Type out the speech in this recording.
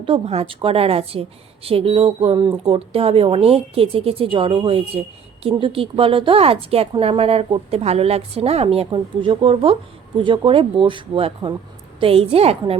তো ভাঁজ করার আছে, সেগুলো করতে হবে। অনেক কেচে কেচে জড়ো হয়েছে, কিন্তু কী বলো তো, আজকে এখন আমার আর করতে ভালো লাগছে না। আমি এখন পুজো করব, পুজো করে বসবো এখন। তো এই যে এখন আমি।